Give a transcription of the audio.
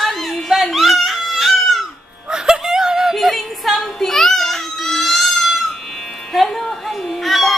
Honey bunny. Feeling something something. Hello honey.